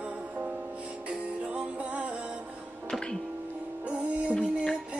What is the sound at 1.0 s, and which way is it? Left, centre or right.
Music, right.